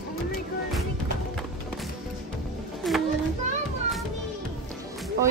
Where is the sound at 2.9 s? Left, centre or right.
Centre.